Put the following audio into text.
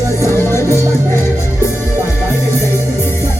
สาวน้อยเพชรบ้านแพง ฝากไว้ในใจทุกๆท่าน